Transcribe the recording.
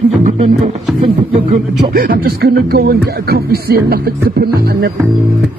You're gonna know what you think you're gonna drop. I'm just gonna go and get a coffee, see nothing sipping out and everything.